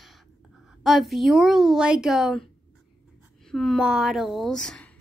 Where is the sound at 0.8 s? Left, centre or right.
Centre.